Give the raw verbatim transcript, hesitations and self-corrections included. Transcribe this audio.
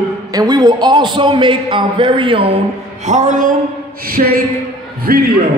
And we will also make our very own Harlem Shake video.